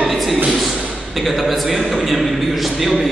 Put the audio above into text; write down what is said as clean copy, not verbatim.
Ticības tikai tāpēc vien, ka viņiem ir bijušas dievbijīgas.